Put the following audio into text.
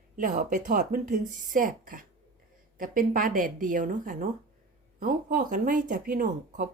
แล้วเอาไปทอดมันถึงสิแซ่บค่ะ ก็เป็นปลาแดดเดียวเนาะค่ะเนาะ เอาพ้อกันใหม่จ้ะพี่น้องขอบ